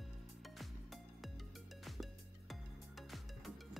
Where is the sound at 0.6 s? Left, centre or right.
Centre.